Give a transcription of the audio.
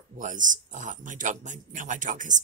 was my dog. Now my dog has